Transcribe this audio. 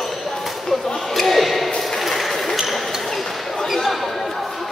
做中。